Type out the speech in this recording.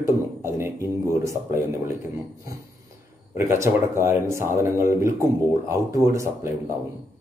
കിട്ടുന്നു, അതിനെ inward supply എന്ന് വിളിക്കുന്നു. ഒരു കച്ചവടക്കാരൻ സാധനങ്ങൾ വിൽക്കുമ്പോൾ ഔട്ട്വേർഡ് സപ്ലൈ ഉണ്ടാവുന്നു.